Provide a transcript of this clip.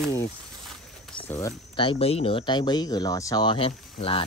Sữa trái bí, nửa trái bí rồi lò xo ha, là.